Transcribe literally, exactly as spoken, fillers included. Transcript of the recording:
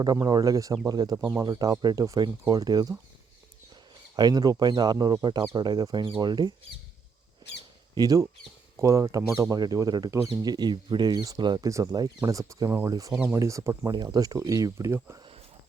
Tomato ಒಳ್ಳೆಗೆ ಶಾಂಪಲ್ಗೆ ದಪ್ಪ ಮಾಲು top rate fine quality ಇರೋದು ಐನೂರು ರೂಪಾಯಿಂದ ಆರುನೂರು ರೂಪಾಯಿ ಟಾಪ್ ರೇಟ್ ಇದೆ ಫೈನ್ ಕ್ವಾಲಿಟಿ. ಇದು ಕೋಲಾರ ಟೊಮೊಟೊ ಮಾರ್ಕೆಟ್ ಇವತ್ತು ರೇಟ್ ಕ್ಲೋಸ್. ನಿಮಗೆ ಈ ವಿಡಿಯೋ ಯೂಸ್ಫುಲ್ ಆಗಿ ಪ್ಲೀಸ್ ಒಂದು ಲೈಕ್ ಮಾಡಿ, ಸಬ್ಸ್ಕ್ರೈಬ್ ಮಾಡಿ, ಫಾಲೋ ಮಾಡಿ, ಸಪೋರ್ಟ್ ಮಾಡಿ. ಆದಷ್ಟು ಈ ವಿಡಿಯೋ.